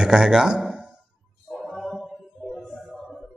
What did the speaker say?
Recarregar.